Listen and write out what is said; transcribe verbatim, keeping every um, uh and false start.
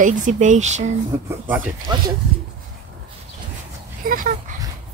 Exhibition. Warte. Warte.